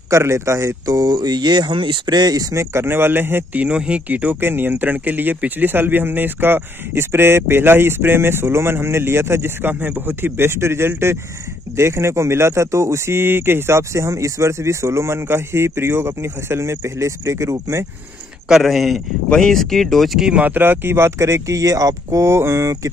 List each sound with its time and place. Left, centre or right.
0.1 s speech: right
0.9 s speech: right
2.5 s speech: right
3.5 s speech: centre; by 17.8 s right
18.5 s speech: centre
20.2 s speech: right